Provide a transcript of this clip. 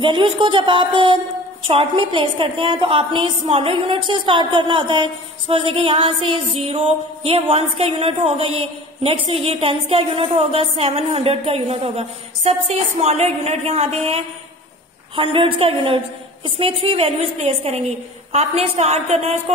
Values को जब आप चार्ट में प्लेस करते हैं तो आपने स्मॉलर यूनिट से स्टार्ट करना होता है। सपोज देखिए यहाँ से 0, ये वंस का यूनिट होगा, ये नेक्स्ट ये टेंस का यूनिट होगा, 700 का यूनिट होगा। सबसे स्मॉलर यूनिट यहाँ पे है हंड्रेड्स का यूनिट। इसमें 3 वैल्यूज प्लेस करेंगे। आपने स्टार्ट करना है इसको।